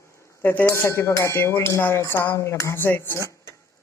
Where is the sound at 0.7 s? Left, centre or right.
Left.